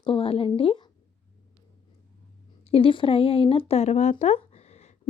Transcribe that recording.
కోవాలండి. ఇది ఫ్రై అయిన తర్వాత.